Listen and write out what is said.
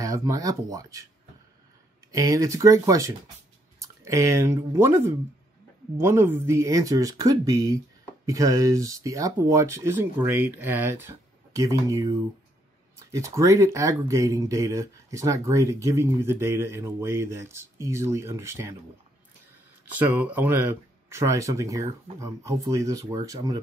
Have my Apple Watch? And it's a great question. And one of the answers could be because the Apple Watch isn't great at giving you, it's great at aggregating data. It's not great at giving you the data in a way that's easily understandable. So I want to try something here. Hopefully this works. I'm going to